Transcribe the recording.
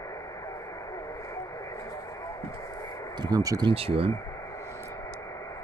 Trochę przekręciłem.